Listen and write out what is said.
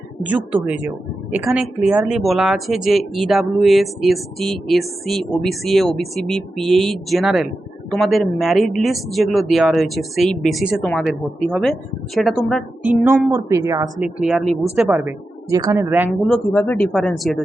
যুক্ত হয়ে যাও। এখানে ক্লিয়ারলি বলা আছে যে EWS, ST, SC, OBCA, OBCB, PH, general, তোমাদের ম্যারিট লিস্ট যেগুলো দেওয়া রয়েছে সেই বেসিসে তোমাদের ভর্তি হবে। সেটা তোমরা 3 নম্বর পেজে আসলে ক্লিয়ারলি বুঝতে পারবে যেখানে র্যাঙ্কগুলো কীভাবে ডিফারেন্সিয়েট।